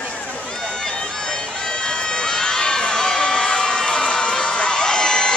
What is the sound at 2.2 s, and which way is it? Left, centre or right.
Crowd, centre.